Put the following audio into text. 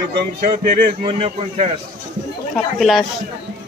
Gongso 30, munno 50. Half glass.